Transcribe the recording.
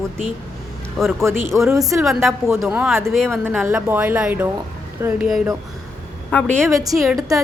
ஊற்றி ஒரு கொதி, ஒரு விசில் வந்தால் போதும். அதுவே வந்து நல்லா பாயில் ஆகிடும், ரெடி ஆகிடும். அப்படியே வச்சு எடுத்தா.